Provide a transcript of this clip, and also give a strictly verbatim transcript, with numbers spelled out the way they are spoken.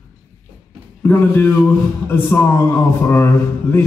We're gonna do a song of our latest.